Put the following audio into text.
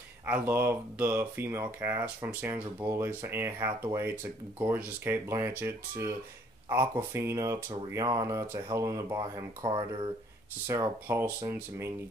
I love the female cast, from Sandra Bullock to Anne Hathaway to gorgeous Cate Blanchett to Awkwafina to Rihanna to Helena Bonham Carter to Sarah Paulson to Mindy.